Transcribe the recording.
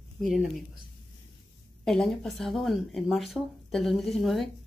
Miren, amigos, el año pasado, en marzo del 2019,